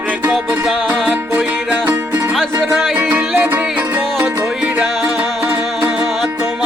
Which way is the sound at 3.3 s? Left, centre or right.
Right.